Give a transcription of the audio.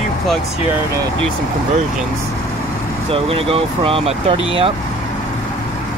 Few plugs here to do some conversions. So we're gonna go from a 30 amp.